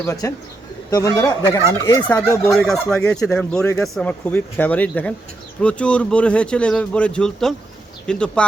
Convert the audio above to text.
পাচ্ছেন। তো বন্ধুরা দেখেন, আমি এই ছাদেও বড়ই গাছ লাগিয়েছি। দেখেন বড়ই গাছ আমার খুবই ফেভারিট। দেখেন প্রচুর বড়ই হয়েছিল, এভাবে বড়ই ঝুলতো, কিন্তু পা।